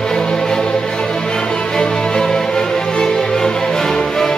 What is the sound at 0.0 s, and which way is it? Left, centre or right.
Music, centre.